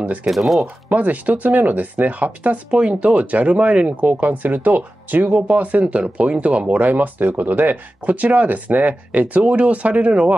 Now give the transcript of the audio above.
ですけども、まず一つ目のですね、ハピタスポイントを JAL マイルに交換すると15%のポイントがもらえますということで、こちらはですね、増量されるのは